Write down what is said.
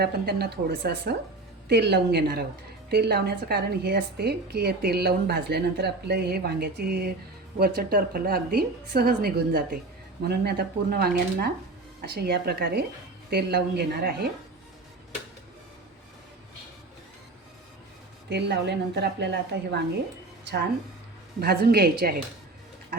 आपण त्यांना थोडंसं असं तेल लावून घेणार आहोत. तेल लावण्याचं कारण हे असते की तेल लावून भाजल्यानंतर आपलं हे वांग्याची वरचं टरफलं अगदी सहज निघून जाते. म्हणून मी आता पूर्ण वांग्यांना असे या प्रकारे तेल लावून घेणार आहे. तेल लावल्यानंतर आपल्याला आता हे वांगे छान भाजून घ्यायचे आहेत.